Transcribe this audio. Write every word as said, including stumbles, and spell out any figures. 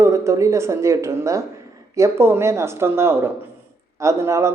ஒரு தொழிலை செஞ்சுக்கிட்டு இருந்தால் எப்போவுமே நஷ்டம்தான் வரும். அதனால.